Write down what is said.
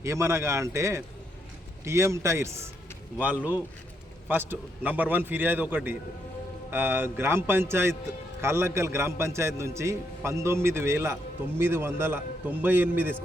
ఏమనగా అంటే TM tyres వాళ్ళు ఫస్ట్ నంబర్ 1 ఫిర్యాదు ఒకటి, గ్రామ పంచాయత్ కల్లకల్ గ్రామ పంచాయత్ నుంచి 19,998.